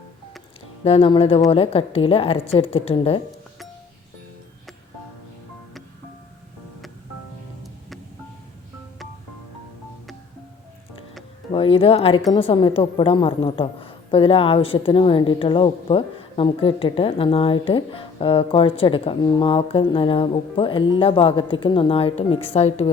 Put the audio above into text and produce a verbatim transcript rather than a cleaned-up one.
ഇതാ നമ്മളിതുപോലെ കട്ടിയിൽ അരച്ചെടുത്തിട്ടുണ്ട്. അപ്പോൾ ഇത് അരയ്ക്കുന്ന സമയത്ത് ഉപ്പിടാൻ മറന്നു കേട്ടോ. അപ്പോൾ ഇതിൽ ആവശ്യത്തിന് വേണ്ടിയിട്ടുള്ള ഉപ്പ് നമുക്ക് ഇട്ടിട്ട് നന്നായിട്ട് കുഴച്ചെടുക്കാം. മാവൊക്കെ നല്ല ഉപ്പ് എല്ലാ ഭാഗത്തേക്കും നന്നായിട്ട് മിക്സായിട്ട്.